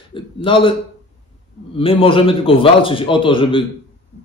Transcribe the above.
No ale my możemy tylko walczyć o to, żeby